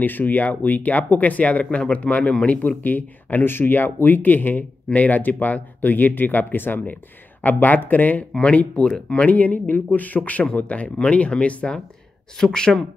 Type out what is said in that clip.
अनुसुईया उइके। आपको कैसे याद रखना है, वर्तमान में मणिपुर की अनुसुईया उइके हैं नए राज्यपाल, तो ये ट्रिक आपके सामने। अब बात करें मणिपुर, मणि यानी बिल्कुल सूक्ष्म होता है, मणि हमेशा सूक्ष्म।